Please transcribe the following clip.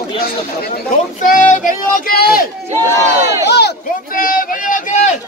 Komse baiyo ke! Komse baiyo ke!